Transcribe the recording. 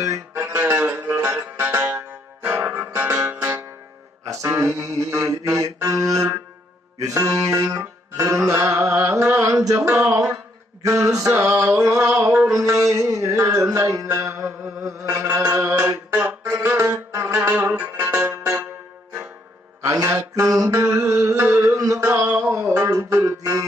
Asiri gül yüzün durman jahon gülzorni naylay. Anga ko'ngil oldirdi.